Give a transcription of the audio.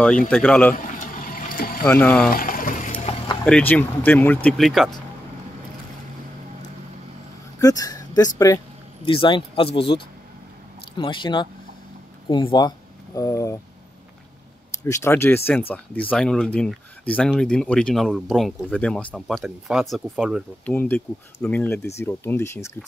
Integrală în regim de multiplicat. Cât despre design, ați văzut, mașina cumva își trage esența designului din originalul Bronco. Vedem asta în partea din față, cu falurile rotunde, cu luminile de zi rotunde și inscripția.